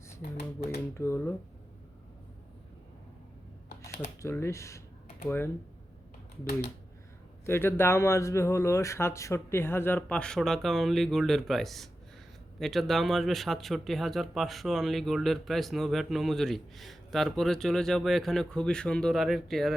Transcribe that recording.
96 into হলো 47.2। তো এটার দাম আসবে হলো 67,500 টাকা অনলি গোল্ডের প্রাইস। এটার দাম আসবে 67,500 অনলি গোল্ডের price, no VAT no মজুরি। তারপরে চলে যাব এখানে খুবই সুন্দর আরেকটি।